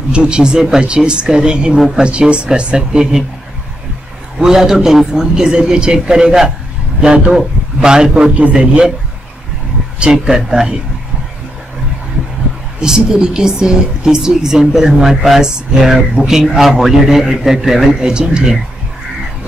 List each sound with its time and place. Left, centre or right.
0.1 s speech: centre
4.4 s speech: centre
10.1 s speech: centre
12.8 s speech: centre